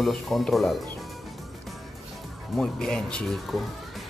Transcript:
Controlados. Muy bien, chico.